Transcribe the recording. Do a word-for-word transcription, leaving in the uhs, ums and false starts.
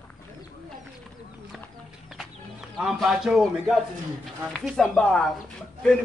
Ampacho me gati. Fi samba.